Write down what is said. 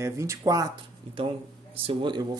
24. Então, se eu vou